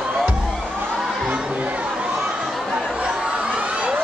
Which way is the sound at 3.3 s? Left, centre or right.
Right.